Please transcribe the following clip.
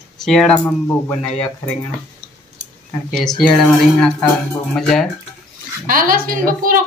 શિયાળામાં બહુ બનાવી આખા રીંગણા, કારણ કે શિયાળામાં રીંગણા ખાવાની બહુ મજા આવે. હાલ અશ્વિન બપોરો.